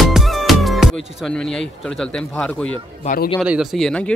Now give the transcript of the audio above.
कोई चीज़ समझ में नहीं आई, चलो चलते हैं बाहर को ही है। बाहर को क्या मतलब इधर से ही है ना गेट।